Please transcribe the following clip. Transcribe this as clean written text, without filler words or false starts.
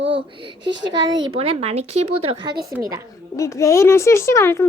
실시간을 이번엔 많이 키보도록 하겠습니다. 내일은 실시간을 좀.